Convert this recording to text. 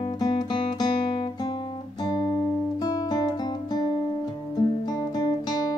(no speech)